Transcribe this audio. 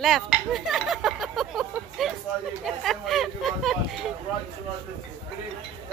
Left. Same idea, guys. Same idea, you guys. Right to right, left. Ready?